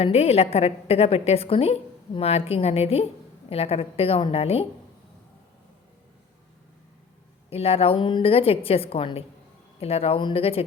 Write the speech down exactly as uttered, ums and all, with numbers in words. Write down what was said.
అండి, ఇలా కరెక్ట్గా పెట్టేసుకుని మార్కింగ్ అనేది ఇలా కరెక్ట్గా ఉండాలి. ఇలా రౌండ్గా చెక్ చేసుకోండి. ఇలా రౌండ్గా చెక్.